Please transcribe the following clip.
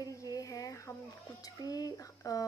ये है, हम कुछ भी।